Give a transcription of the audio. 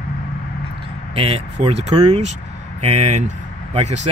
and for the cruise. And like I said,